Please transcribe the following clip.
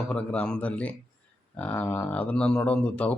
ಗ್ರಾಮದಲ್ಲಿ. ಅದನ್ನು ನೋಡೋ ಒಂದು.